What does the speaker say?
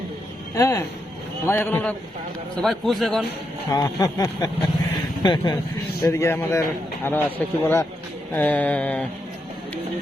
হ্যাঁ, সবাই এখন আমরা সবাই খুশ এখন। হ্যাঁ। এদিকে আমাদের আরো আছে, কি বলা।